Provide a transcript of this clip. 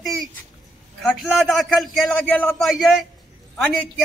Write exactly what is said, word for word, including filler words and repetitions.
खटला दाखल केला गेला पाहिजे आणि.